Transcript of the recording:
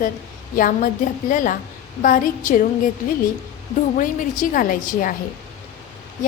तर यामध्ये आपल्याला बारीक चिरून घेतलेली ढोबळी मिरची घालायची आहे.